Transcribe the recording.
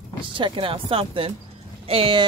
Just checking out something. And